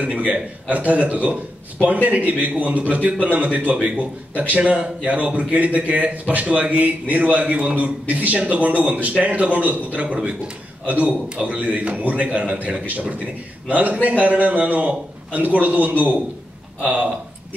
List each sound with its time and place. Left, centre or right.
0.2 s a man's voice: right